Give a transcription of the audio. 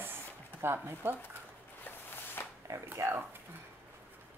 I forgot my book. There we go.